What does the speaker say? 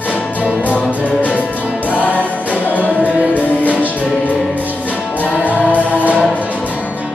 I wonder if my life could really change at all.